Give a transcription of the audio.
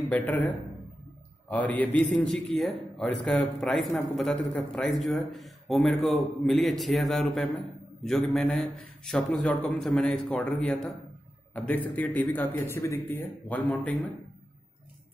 Better है। और ये 20 इंची की है और इसका प्राइस मैं आपको बताता हूँ, इसका प्राइस जो है वो मेरे को मिली है 6000 रुपये में, जो कि मैंने shopclues.com से मैंने इसको ऑर्डर किया था। अब देख सकते हैं टीवी काफ़ी अच्छी भी दिखती है वॉल माउंटिंग में।